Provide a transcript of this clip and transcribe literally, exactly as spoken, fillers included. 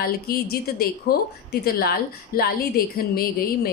की, जित देखो तित लाल, लाली देखन में गई मैं।